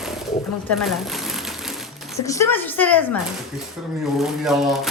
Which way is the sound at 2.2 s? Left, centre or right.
Centre.